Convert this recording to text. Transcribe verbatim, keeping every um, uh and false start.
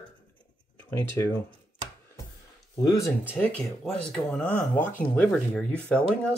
twenty-two. Losing ticket. What is going on? Walking Liberty, are you felling us?